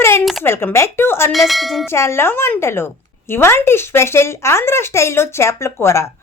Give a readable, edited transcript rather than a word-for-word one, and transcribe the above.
Friends, welcome back to Aruna's kitchen ఛానల్లో వంటలు. ఇవాంటి special Andhra స్టైల్లో చేపల కూర.